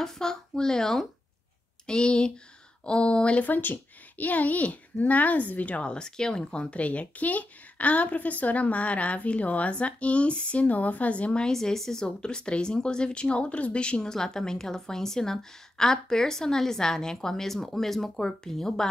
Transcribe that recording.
O leão e o elefantinho. E aí, nas videoaulas que eu encontrei aqui, a professora maravilhosa ensinou a fazer mais esses outros três. Inclusive, tinha outros bichinhos lá também que ela foi ensinando a personalizar, né? Com o mesmo corpinho.